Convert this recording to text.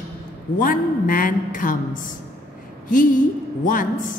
One man comes. He wants.